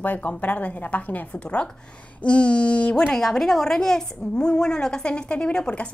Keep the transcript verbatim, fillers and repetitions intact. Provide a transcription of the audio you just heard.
Puede comprar desde la página de Futurock. Y bueno, y Gabriela Borrelli es muy bueno lo que hace en este libro porque hace